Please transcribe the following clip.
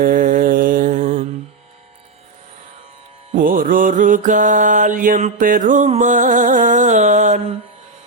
ஓரொரு கால் எம் பெருமான்.